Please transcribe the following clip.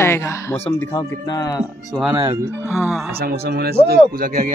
आएगा। मौसम दिखाओ कितना सुहाना है अभी। हाँ। ऐसा मौसम होने से तो पूजा के आगे।